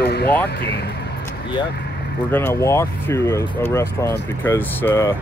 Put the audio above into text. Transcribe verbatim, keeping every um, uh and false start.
We're walking. Yep. We're gonna walk to a, a restaurant because uh,